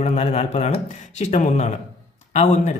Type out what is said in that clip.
ഗുണം 4 40ആണ്, ശിഷ്ടം 1ആണ്. ആ ഒന്നെടുത്ത്.